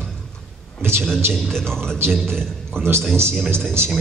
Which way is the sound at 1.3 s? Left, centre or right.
Centre.